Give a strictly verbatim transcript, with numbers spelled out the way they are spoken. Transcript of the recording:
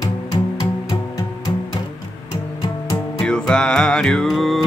He'll find you.